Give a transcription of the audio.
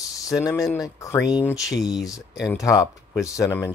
Cinnamon cream cheese and topped with cinnamon.